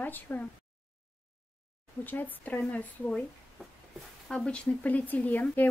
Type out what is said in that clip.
Получается тройной слой. Обычный полиэтилен. Я